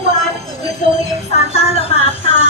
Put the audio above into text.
วันวิจูรินซานต้าละมาค่ะ